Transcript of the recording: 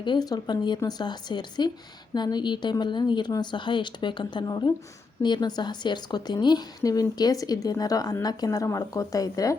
ಸ್ವಲ್ಪ ನೀರನ್ನು ಸಹ ಸೇರಿಸಿ, ನಾನು ಈ ಟೈಮಲ್ಲಿ ನೀರನ್ನು ಸಹ ಎಷ್ಟು ಬೇಕಂತ ನೋಡಿ ನೀರನ್ನು ಸಹ ಸೇರಿಸ್ಕೊತೀನಿ. ನೀವು ಇನ್ ಕೇಸ್ ಇದೇನಾರು ಅನ್ನಕ್ಕೇನಾರು ಮಾಡ್ಕೋತಾ ಇದ್ದರೆ.